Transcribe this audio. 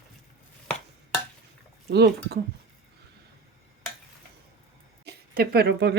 Ловко. Тепер обов'язково.